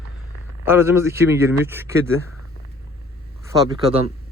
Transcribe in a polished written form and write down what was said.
Aracımız 2023 Caddy. Fabrikadan.